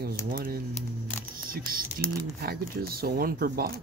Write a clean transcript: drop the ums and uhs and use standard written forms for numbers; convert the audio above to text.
It was 1 in 16 packages, so one per box.